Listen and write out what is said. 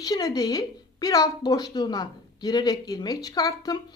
İçine değil, bir alt boşluğuna girerek ilmek çıkarttım.